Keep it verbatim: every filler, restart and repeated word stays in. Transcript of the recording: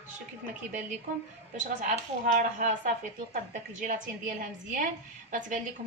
شوفوا كيف ما كيبان لكم باش غتعرفوها راها صافي طلقات داك الجيلاتين ديالها مزيان، غتبان لكم.